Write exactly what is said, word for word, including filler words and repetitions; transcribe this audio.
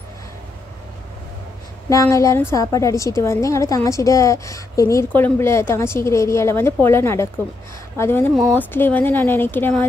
நாங்கள் எல்லோரும் சாப்பாடு அடிச்சிட்டு வந்து எங்களோட தங்கச்சியோட நீர்கொழும்புல தங்கச்சிக்கிற ஏரியாவில் வந்து பொலை நடக்கும். அது வந்து மோஸ்ட்லி வந்து நான் நினைக்கிற மாதிரி.